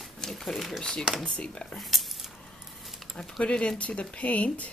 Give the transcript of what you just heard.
Let me put it here so you can see better. I put it into the paint.